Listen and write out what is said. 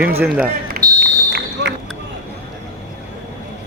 Bhimsen the.